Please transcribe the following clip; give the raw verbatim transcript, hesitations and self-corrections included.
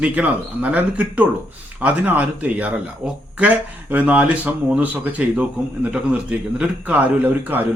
അത്, എന്നാലേ അത് കിട്ടുള്ളൂ. അതിനാരും തയ്യാറല്ല. ഒക്കെ നാല് ദിവസം മൂന്ന് ദിവസമൊക്കെ ചെയ്ത് നോക്കും, എന്നിട്ടൊക്കെ നിർത്തി വയ്ക്കും. എന്നിട്ടൊരു കാര്യമില്ല, ഒരു കാര്യമില്ല.